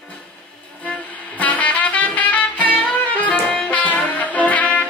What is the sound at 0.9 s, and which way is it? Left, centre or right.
Music, centre.